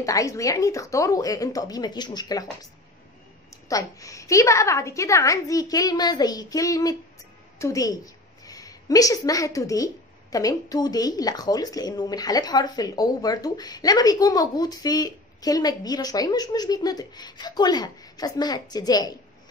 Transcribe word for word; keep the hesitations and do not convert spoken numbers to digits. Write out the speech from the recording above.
انت عايزه يعني تختاره، آه، انطق بيه، مفيش مشكلة خالص. طيب، في بقى بعد كده عندي كلمة زي كلمة today، مش اسمها today، تمام، today لا خالص، لأنه من حالات حرف ال O برضو لما بيكون موجود في كلمة كبيرة شوية مش مش بيتنطق، فكلها فاسمها today.